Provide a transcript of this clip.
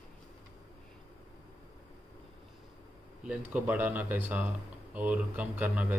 Length को बढ़ाना कैसा और कम करना कैसा।